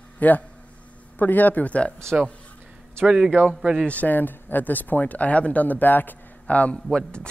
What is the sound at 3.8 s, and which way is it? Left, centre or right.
Speech, left.